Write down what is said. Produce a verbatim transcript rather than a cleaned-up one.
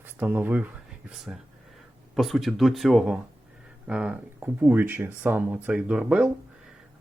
Встановив і все. По суті, до цього, е, купуючи сам цей doorbell,